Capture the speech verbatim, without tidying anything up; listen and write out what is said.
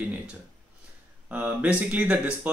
Nature. Uh, basically, the dispersion.